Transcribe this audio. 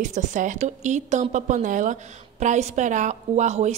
tá certo? E tampa a panela para esperar o arroz.